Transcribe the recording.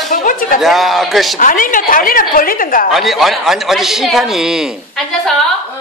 허벅지가 야, 그 아니면 다리를 벌리든가. 아니, 심판이. 앉아서.